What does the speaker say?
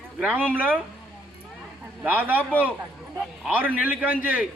గ్రామంలో దాదాపు 6 నెలల కాంచి.